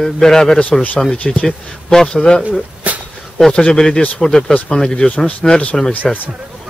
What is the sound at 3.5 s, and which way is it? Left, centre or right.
Speech, left.